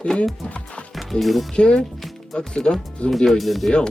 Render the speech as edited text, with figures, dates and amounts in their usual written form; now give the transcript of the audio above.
네, 이렇게 박스가 구성되어 있는데요.